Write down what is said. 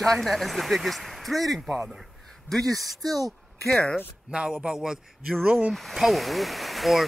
China as the biggest trading partner? Do you still care now about what Jerome Powell or